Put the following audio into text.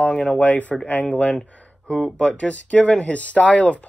And away for Engelland, but just given his style of